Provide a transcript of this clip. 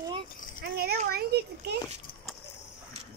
அங்க ஏதோ ஒளிஞ்சிட்டு இருக்கு.